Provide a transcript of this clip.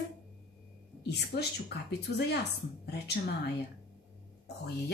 Isplešću kapicu za Jasnu, reče Maja. Ko je